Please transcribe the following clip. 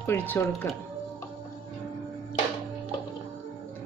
ഒഴിച്ചു കൊടുക്കുക.